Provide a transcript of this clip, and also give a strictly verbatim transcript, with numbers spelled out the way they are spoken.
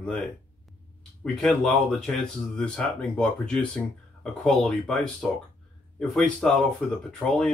There. We can lower the chances of this happening by producing a quality base stock. If we start off with a petroleum